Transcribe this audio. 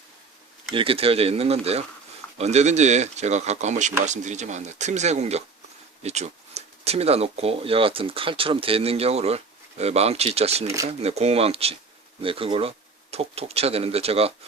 이렇게 되어져 있는 건데요. 언제든지 제가 가끔 한 번씩 말씀드리지만 틈새 공격 있죠. 틈에다 놓고 이와 같은 칼처럼 되어 있는 경우를 망치 있지 않습니까? 네, 고무망치. 네, 그걸로 톡톡 쳐야 되는데 제가